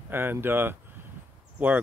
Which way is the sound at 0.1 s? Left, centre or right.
Right.